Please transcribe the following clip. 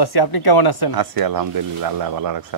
আছি, আপনি কেমন আছেন? আছি আলহামদুলিল্লাহ, আল্লাহ ভালো রাখছে।